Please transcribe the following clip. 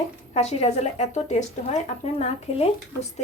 খাসির রেজালা এত টেস্ট হয়, আপনি না খেলে বুঝতে।